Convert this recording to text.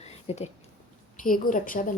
ಇರುತ್ತೆ. ಹೇಗೂ ರಕ್ಷಾಬಂಧನ.